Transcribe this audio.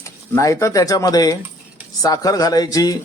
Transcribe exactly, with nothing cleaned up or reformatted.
नाहीतर त्याच्यामध्ये साखर घालायची.